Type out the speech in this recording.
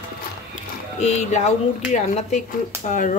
এই লাউ মুরগি রান্নাতে একটু।